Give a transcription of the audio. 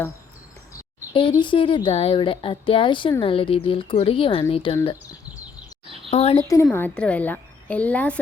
എരിശ്ശേരി ദാ ഇവിടെ അത്യാവശ്യം നല്ല രീതിയിൽ കുറുകി വന്നിട്ടുണ്ട്. ഓണത്തിന് മാത്രമല്ല എല്ലാ